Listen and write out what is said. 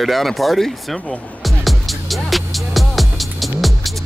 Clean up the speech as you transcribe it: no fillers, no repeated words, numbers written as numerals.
Down and party? Simple.